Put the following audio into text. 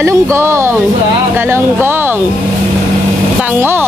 Galunggong. Galunggong. Bango.